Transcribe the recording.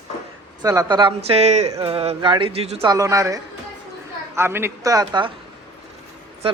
चला तर आमचे गाडी जिजू चालवणार आहे, आम्ही निघतोय आता. चला.